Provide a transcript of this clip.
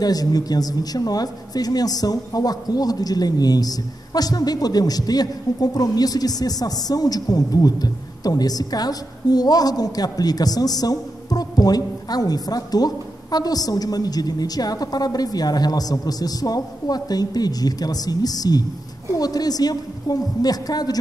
10.529 fez menção ao acordo de leniência. Nós também podemos ter um compromisso de cessação de conduta. Então, nesse caso, o órgão que aplica a sanção propõe ao infrator a adoção de uma medida imediata para abreviar a relação processual ou até impedir que ela se inicie. O outro exemplo, o mercado de